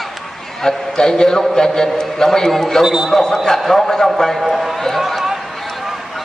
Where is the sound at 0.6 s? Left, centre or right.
Centre.